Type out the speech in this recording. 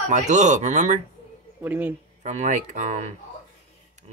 My glow up, remember? What do you mean? From like,